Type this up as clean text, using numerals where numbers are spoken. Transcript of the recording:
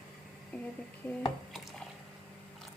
ये देखिए।